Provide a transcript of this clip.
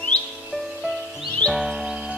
(no speech)